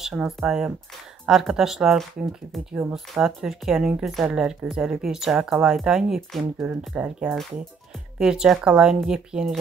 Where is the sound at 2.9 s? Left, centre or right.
Centre.